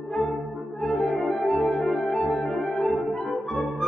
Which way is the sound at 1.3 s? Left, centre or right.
Centre.